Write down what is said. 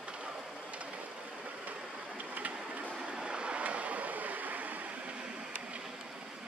(no speech)